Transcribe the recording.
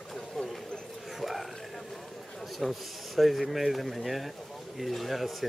São 6:30 da manhã e já.